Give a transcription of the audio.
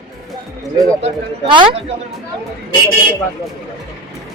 हाँ?